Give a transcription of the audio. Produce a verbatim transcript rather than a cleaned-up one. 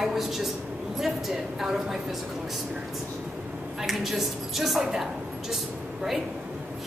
I was just lifted out of my physical experience. I mean, just, just like that, just, right?